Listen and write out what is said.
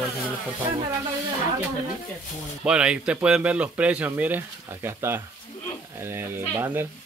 Por favor. Bueno, ahí ustedes pueden ver los precios, mire. Acá está en el banner.